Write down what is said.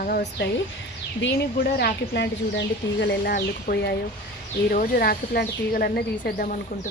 వస్తాయి. దీనికి కూడా రాఖీ ప్లాంట్ చూడండి తీగలు ఎలా అల్లుకుపోయాయో. ఈరోజు రాఖీ ప్లాంట్ తీగలన్నీ తీసేద్దాం అనుకుంటున్నాను.